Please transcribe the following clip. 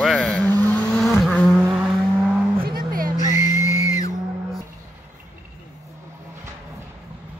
Sì che fermo.